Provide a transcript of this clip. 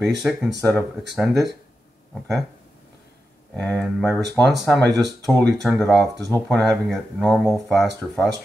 Basic instead of extended. Okay. And my response time, I just totally turned it off. There's no point in having it normal, fast, or faster.